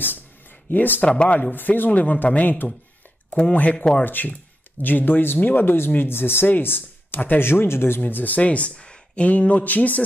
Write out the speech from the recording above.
E esse trabalho fez um levantamento com um recorte de 2000 a 2016, até junho de 2016, em notícias.